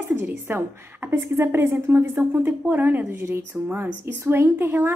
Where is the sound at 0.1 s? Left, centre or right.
Right.